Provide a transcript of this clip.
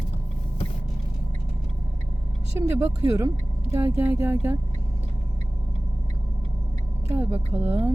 Şimdi bakıyorum. Gel gel gel gel. Gel bakalım.